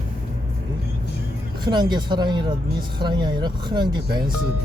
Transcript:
흔한 게 사랑이라더니 사랑이 아니라 흔한 게 벤스.